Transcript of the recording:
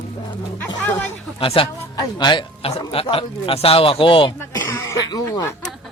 Asawa niyo. Asawa ko. Oo nga.